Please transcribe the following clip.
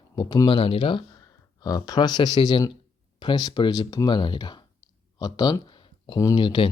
뭐뿐만 아니라 processes and principles뿐만 아니라 어떤 공유된.